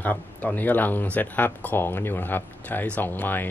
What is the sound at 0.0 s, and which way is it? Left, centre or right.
Speech, left.